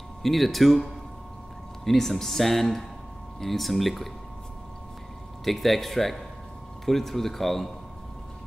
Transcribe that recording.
You need a tube, you need some sand, you need some liquid. Take the extract, put it through the column.